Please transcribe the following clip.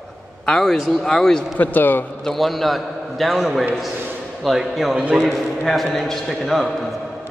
I always put the one nut down a ways, like, you know, leave half an inch sticking up. And